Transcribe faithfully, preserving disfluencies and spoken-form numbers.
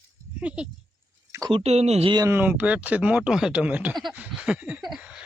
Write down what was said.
ખૂટે નહીં, જીયનનું પેટથી જ મોટું છે ટમેટું.